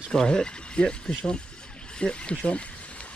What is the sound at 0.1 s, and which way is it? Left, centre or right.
Speech, centre.